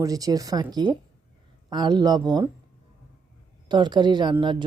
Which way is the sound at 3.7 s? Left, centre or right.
Centre.